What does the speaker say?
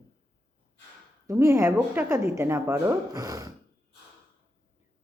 তুমি হ্যাবক টাকা দিতে না পারো।